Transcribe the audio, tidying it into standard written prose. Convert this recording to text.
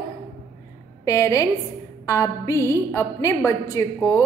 Parents, आप भी अपने बच्चे को।